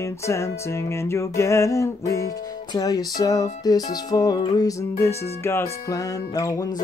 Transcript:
Tempting and you're getting weak. Tell yourself this is for a reason, this is God's plan. No one's